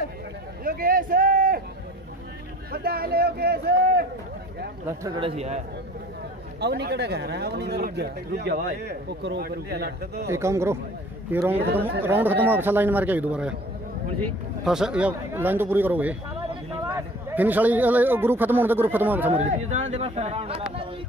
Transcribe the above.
योगेश बता ले योगेश। डॉक्टर कड़े सी है। अब नहीं कड़ा घर है, अब नहीं रुक गया। रुक गया भाई। वो करो पर रुक गया। एक काम करो, ये राउंड खत्म आप लाइन मार के आई दोबारा। कौन सी? फर्स्ट या लाइन तो पूरी करोगे। फिनिश वाली ग्रुप खत्म होने, ग्रुप खत्म होने मारिए।